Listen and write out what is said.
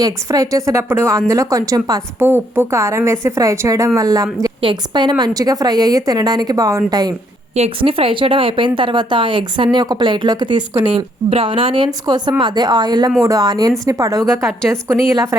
Eggs fry చేసేటప్పుడు అందులో కొంచెం పసుపు, ఉప్పు, కారం వేసి ఫ్రై చేయడం వల్ల ఎగ్స్ పైన మంచిగా ఫ్రై అయ్యి తినడానికి బాగుంటాయి. ఎగ్స్ని ఫ్రై చేయడం అయిపోయిన తర్వాత ఎగ్స్ అన్ని ఒక ప్లేట్లోకి తీసుకుని బ్రౌన్ ఆనియన్స్ కోసం అదే ఆయిల్లో 3 ఆనియన్స్ని పొడవుగా కట్ చేసుకుని ఇలా ఫ్రై.